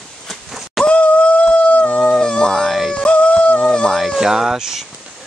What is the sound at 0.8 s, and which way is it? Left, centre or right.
Howl, left.